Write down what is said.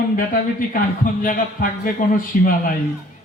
বেটা বেটি কার কোন জায়গা থাকবে কোনো সীমা নাই।